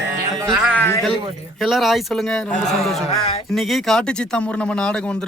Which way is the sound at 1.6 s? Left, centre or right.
Centre.